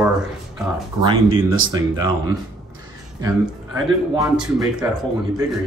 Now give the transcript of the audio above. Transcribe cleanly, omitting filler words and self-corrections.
Grinding this thing down. And I didn't want to make that hole any bigger.